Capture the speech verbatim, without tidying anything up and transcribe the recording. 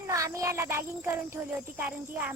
आम्ही याला बॅगिंग करून ठेवली होती, कारण की.